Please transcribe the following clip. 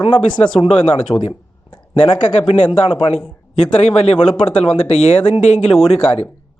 സ്വർണ്ണ ബിസിനസ് ഉണ്ടോ എന്നാണ് ചോദ്യം. നിനക്കൊക്കെ പിന്നെ എന്താണ് പണി? ഇത്രയും വലിയ വെളിപ്പെടുത്തൽ വന്നിട്ട് ഏതിന്റെയെങ്കിലും ഒരു കാര്യം.